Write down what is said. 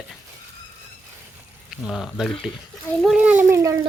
ആ, അതാ കിട്ടി. അതിന്റെ ഉള്ളിൽ നല്ല മീനുകളുണ്ട്.